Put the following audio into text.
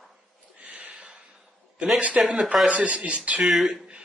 The next step in the process is to